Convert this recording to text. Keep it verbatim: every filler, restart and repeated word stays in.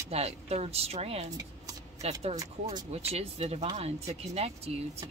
that third strand, that third cord, which is the divine, to connect you to.